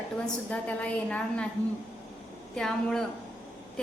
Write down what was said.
आठवणसुद्धा त्याला येणार नाही. त्यामुळं.